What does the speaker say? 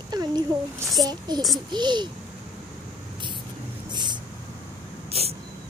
On your day.